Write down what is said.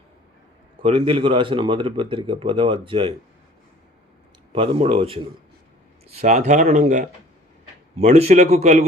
కొరింథీయులకు రాసిన మొదటి పత్రిక 10వ అధ్యాయం 13వ వచనం. సాధారణంగా మనుషులకు కలుగు.